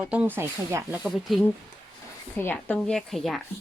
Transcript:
เราต้องใส่ขยะแล้วก็ไปทิ้ง ขยะต้องแยกขยะ